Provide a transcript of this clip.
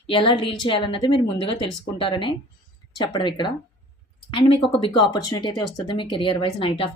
ఎలా డీల్ చేయాలన్నది మీరు ముందుగా తెలుసుకుంటారని చెప్పడం ఇక్కడ. అండ్ మీకు ఒక బిగ్ ఆపర్చునిటీ అయితే వస్తుంది మీ career wise, knight of.